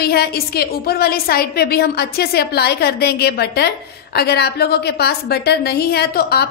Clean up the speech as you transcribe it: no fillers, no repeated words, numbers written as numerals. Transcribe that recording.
है। इसके ऊपर वाली साइड पे भी हम अच्छे से अप्लाई कर देंगे बटर। अगर आप लोगों के पास बटर नहीं है तो आप